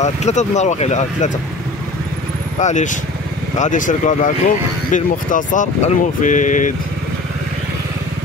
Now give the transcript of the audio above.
3 النهار واقيلا 3. معليش غادي نشاركوها معكم بالمختصر المفيد.